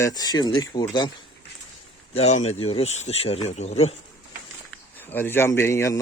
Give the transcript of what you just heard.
Evet, şimdi buradan devam ediyoruz dışarıya doğru. Alican Bey'in yanına.